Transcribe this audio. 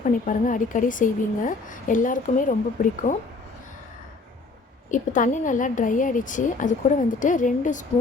பண்ணி பாருங்கள், அடிக்கடி செய்வீங்க, எல்லாருக்குமே ரொம்ப பிடிக்கும். இப்போ தண்ணி நல்லா ட்ரை ஆகிடுச்சு. அது கூட வந்துட்டு 2 ஸ்பூன்.